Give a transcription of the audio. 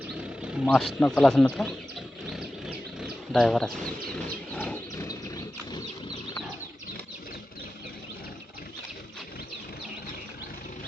মাছ না চালাচ্ছে না তো, ড্রাইভার আছে।